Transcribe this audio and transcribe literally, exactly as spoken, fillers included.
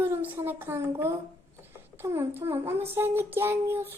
Sana Kango. Tamam tamam ama sen de gelmiyorsun.